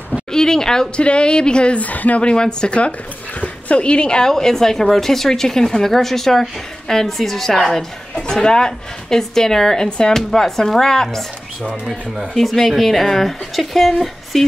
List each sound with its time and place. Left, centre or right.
0.3 s a sound: centre
0.9 s speech: left
1.8 s a woman's voice: left
2.2 s speech: left
3.3 s dog: left
3.8 s speech: left
4.3 s speech: centre
8.1 s speech: centre
9.8 s speech: left
10.1 s speech: centre
12.4 s speech: centre